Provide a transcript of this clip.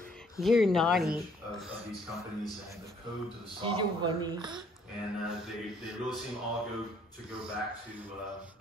You're naughty. Of these companies and the code to the software. You're funny. And they really seem all to go back to.